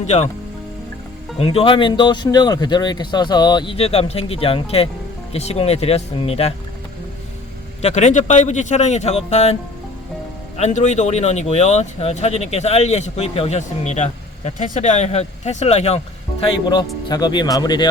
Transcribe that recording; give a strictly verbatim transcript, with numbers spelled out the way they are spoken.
순정 공조 화면도 순정을 그대로 이렇게 써서 이질감 생기지 않게 이렇게 시공해 드렸습니다. 자, 그랜저 파이브지 차량에 작업한 안드로이드 올인원이고요. 어, 차주님께서 알리에서 구입해 오셨습니다. 자, 테슬라, 테슬라형 타입으로 작업이 마무리되었습니다.